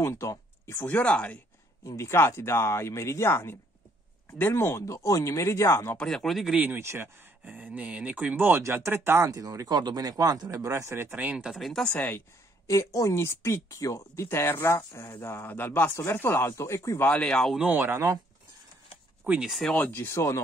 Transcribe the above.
Appunto, i fusi orari indicati dai meridiani del mondo. Ogni meridiano, a partire da quello di Greenwich, ne coinvolge altrettanti, non ricordo bene quanto, dovrebbero essere 30-36, e ogni spicchio di terra dal basso verso l'alto equivale a un'ora, no? Quindi se oggi sono